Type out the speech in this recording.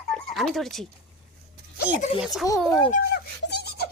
আমি ধরেছি। এই দেখো।